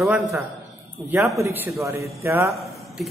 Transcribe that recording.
सर्वांचा या परीक्षेद्वारे त्या.